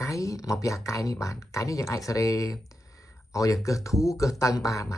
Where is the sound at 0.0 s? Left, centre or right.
Left.